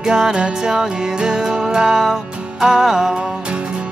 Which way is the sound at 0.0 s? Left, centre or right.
Centre.